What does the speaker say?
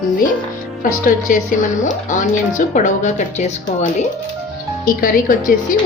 First వచ్చేసి మనము onions పొడవుగా కట్ చేసుకోవాలి. ఈ కర్రీకి వచ్చేసి